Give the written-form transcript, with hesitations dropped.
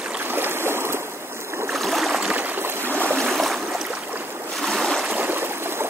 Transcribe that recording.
(no speech)